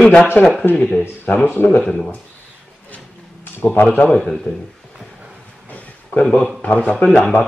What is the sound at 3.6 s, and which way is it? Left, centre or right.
Speech, left.